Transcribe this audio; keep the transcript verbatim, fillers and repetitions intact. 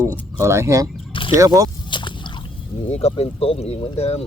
เขาหลายแห้งโอเคครับผม นี่ก็เป็นต้มอีกเหมือนเดิม